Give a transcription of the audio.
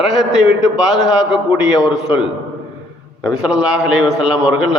நரகத்தை விட்டு பாதுகாக்கக்கூடிய ஒரு சொல். நபி ஸல்லல்லாஹு அலைஹி வஸல்லம் அவர்கள்.